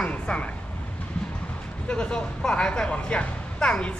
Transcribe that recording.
上来。这个时候胯还在往下荡一次。